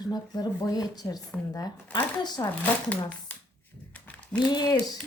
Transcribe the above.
Tırnakları boya içerisinde. Arkadaşlar bakınız. Bir.